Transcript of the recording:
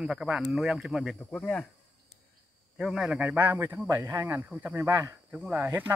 Và các bạn nuôi ong trên mọi miền Tổ quốc nhé. Thế hôm nay là ngày 30 tháng 7 2023, cũng là hết năm.